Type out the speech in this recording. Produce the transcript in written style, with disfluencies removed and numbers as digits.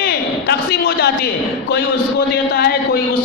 तकसीम हो जाती है, कोई उसको देता है, कोई।